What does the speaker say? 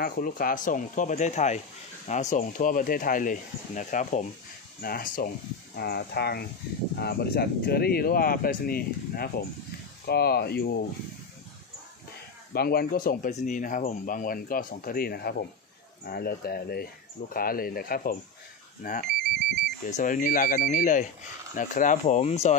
คุณลูกค้าส่งทั่วประเทศไทยนะส่งทั่วประเทศไทยเลยนะครับผมนะส่ง ทาง บริษัทเคอรี่หรือว่าไปรษณีย์นะครับผมก็อยู่ บางวันก็ส่งไปรษณีย์นะครับผมบางวันก็ส่งเคอรี่นะครับผม นะแล้วแต่เลยลูกค้าเลยนะครับผม นะ เดี๋ยวสำหรับวันนี้ลากันตรงนี้เลยนะครับผมสวัส